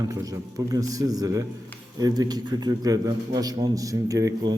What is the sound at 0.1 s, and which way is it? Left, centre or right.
A man's voice, centre.